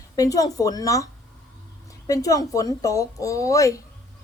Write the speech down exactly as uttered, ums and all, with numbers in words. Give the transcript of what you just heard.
เป็นช่วงฝนเนาะ เป็นช่วงฝนตก โอ้ย